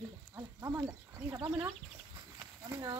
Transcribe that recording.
Venga, hala, vamos a andar. Venga, vámonos. Vámonos.